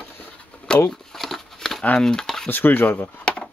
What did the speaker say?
Oh, and the screwdriver.